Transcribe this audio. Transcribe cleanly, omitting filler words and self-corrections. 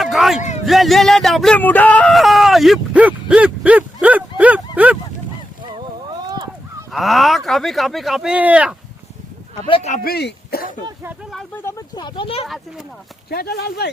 ગાય લે લે લે, ડાબલી મુડા, hip hip hip hip hip hip hip. હા, કાપી કાપી કાપી, આપણે કાપી. ખેંચો લાલભાઈ, તમે ખેંચો ને, ખેંચો લાલભાઈ.